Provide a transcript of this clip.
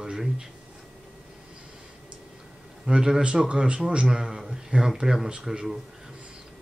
Жить. Но это настолько сложно, я вам прямо скажу.